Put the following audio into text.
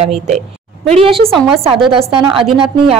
मिळते. मीडियाशी संवाद साधत असताना आदिनाथने या.